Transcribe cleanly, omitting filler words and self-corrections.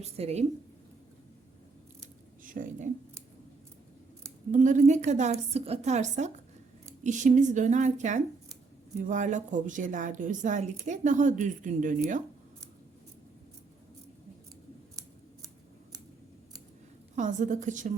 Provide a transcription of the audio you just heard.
Göstereyim. Şöyle. Bunları ne kadar sık atarsak işimiz dönerken yuvarlak objelerde özellikle daha düzgün dönüyor. Fazla da kaçırma.